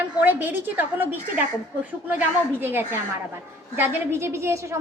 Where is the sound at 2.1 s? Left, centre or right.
Right.